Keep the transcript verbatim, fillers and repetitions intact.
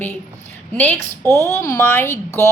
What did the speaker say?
Next, oh my.